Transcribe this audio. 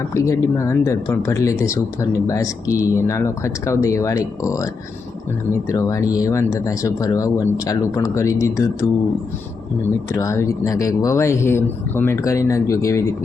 આપણી ગાડીમાં અંદર પણ ભરી લીધી સુફરની બાસકી, નાલો ખચકાવ દઈએ વાળી કોર. અને મિત્રો, વાડીએ આવ્યા ને તથા સફર વાવવાનું ચાલુ પણ કરી દીધું હતું. અને મિત્રો, આવી રીતના કંઈક વવાય છે. કોમેન્ટ કરી નાખજો કેવી રીતના.